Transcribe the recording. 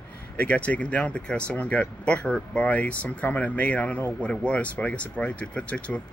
It got taken down because someone got butthurt by some comment I made. I don't know what it was, but I guess it probably took to a